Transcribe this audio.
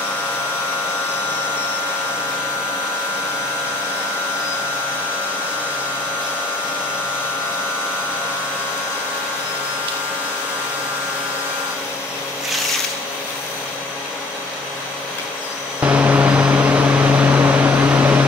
(no speech)